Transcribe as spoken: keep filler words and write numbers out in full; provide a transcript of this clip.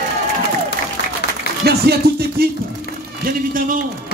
Merci à toute l'équipe, bien évidemment.